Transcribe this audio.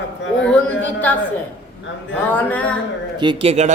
উহুল দিতাছে। কে কে?